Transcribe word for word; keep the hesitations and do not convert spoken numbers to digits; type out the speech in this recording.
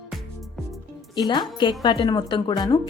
ఇలా cake pattern మొత్తం కూడాను.